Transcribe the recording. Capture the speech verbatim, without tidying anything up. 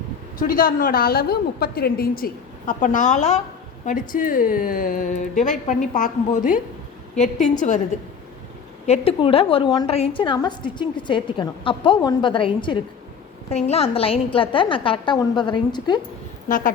சுடிதாரினோட அளவு முப்பத்தி ரெண்டு இன்ச்சு. அப்போ நாலாக மடித்து டிவைட் பண்ணி பார்க்கும்போது எட்டு இன்ச்சு வருது. எட்டு கூட ஒரு ஒன்றரை இன்ச்சு நாம் ஸ்டிச்சிங்க்கு சேர்த்திக்கணும். அப்போது ஒன்பதரை இன்ச்சு இருக்குது. சரிங்களா? அந்த லைனிங் கிளாத்தை நான் கரெக்டாக ஒன்பதரை இன்ச்சுக்கு நான் கட்.